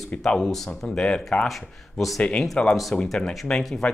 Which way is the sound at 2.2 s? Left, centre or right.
Centre.